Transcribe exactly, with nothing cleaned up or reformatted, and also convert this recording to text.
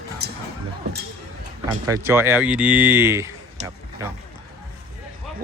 ผ่านไฟจอ แอล อี ดี ครับพี่น้อง